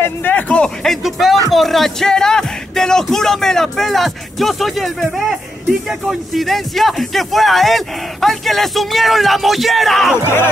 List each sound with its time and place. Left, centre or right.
0.0 s music: left
0.8 s music: centre
1.5 s speech: centre
10.2 s speech: left